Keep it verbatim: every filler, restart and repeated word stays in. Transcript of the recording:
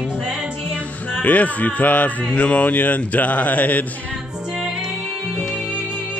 If you caught pneumonia and died.